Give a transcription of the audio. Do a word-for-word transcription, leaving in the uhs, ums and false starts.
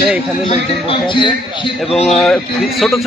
এখানে লোকজন বসে আছে এবং ছোট।